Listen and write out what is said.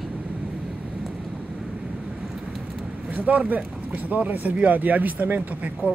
Questa torre serviva di avvistamento per